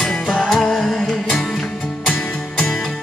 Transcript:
Goodbye.